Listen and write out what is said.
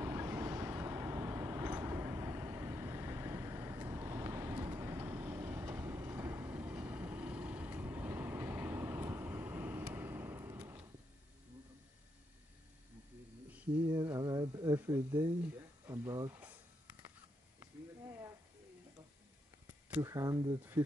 Here arrive every day about 250.